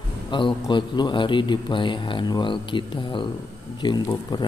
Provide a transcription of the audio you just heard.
Al qatlu ari dipaehan wal qital jeung peperangan.